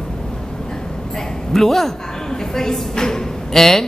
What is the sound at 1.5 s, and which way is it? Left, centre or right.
A man's voice, centre.